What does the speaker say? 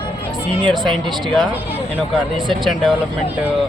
Senior సైంటిస్ట్గా నేను ఒక research and development.